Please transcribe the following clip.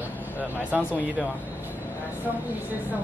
买三送一对吗？送一是送。